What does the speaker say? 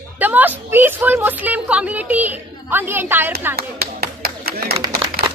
The most peaceful Muslim community on the entire planet.